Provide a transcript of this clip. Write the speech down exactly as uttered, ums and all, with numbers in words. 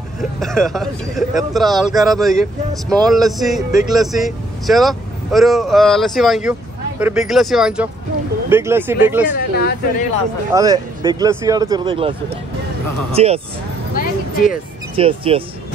എത്ര ആൾക്കാരാന്ന് നോക്കി. Small lassi, big lassi. Shweta ഒരു ലസ്സി വാങ്ങിക്കൂ, ഒരു ബിഗ് ലസ്സി വാങ്ങിച്ചോ. Big lassi, big lassi. അതെ, ബിഗ് ലസ്സിയാണ് ചെറുത് glass. Cheers cheers cheers cheers.